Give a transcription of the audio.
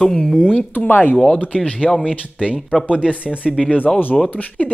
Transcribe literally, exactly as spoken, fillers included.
Muito maior do que eles realmente têm para poder sensibilizar os outros e.